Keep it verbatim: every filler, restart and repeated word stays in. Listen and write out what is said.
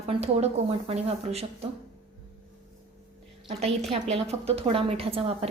आपण थोडं कोमट पाणी वापरू शकतो. आता इथे आपल्याला फक्त थोडा मिठाचा वापर.